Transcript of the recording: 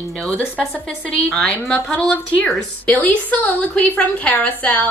Know the specificity. I'm a puddle of tears. Billy's soliloquy from Carousel.